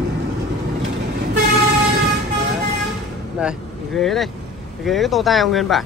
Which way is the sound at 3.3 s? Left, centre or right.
Centre.